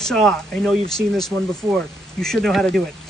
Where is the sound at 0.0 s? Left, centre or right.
Centre.